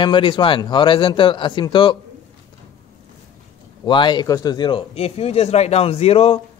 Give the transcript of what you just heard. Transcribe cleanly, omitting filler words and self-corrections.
Remember this one, horizontal asymptote, y equals to 0. If you just write down 0,